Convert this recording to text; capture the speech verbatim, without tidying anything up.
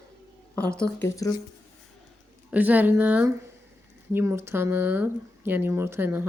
Artıq götürüb üzərinə yumurtanı, yəni yumurta ilə.